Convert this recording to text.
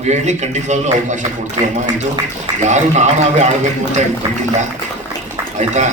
ಹೇಳಿ ಖಂಡಿತವಾಗ್ಲೂ ಅವಕಾಶ ಕೊಡ್ತೀವಮ್ಮ. ಇದು ಯಾರು ನಾವೇ ಆಡಬೇಕು ಅಂತ ಇಲ್ಲಿ ಬಂದಿಲ್ಲ, ಆಯಿತಾ?